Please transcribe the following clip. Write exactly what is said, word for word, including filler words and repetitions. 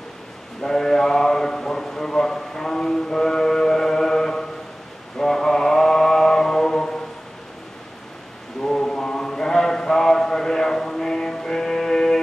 دیال پرکھ بخشند۔ رہاؤ۔ جو منگہہ ٹھاکر اپنے تے۔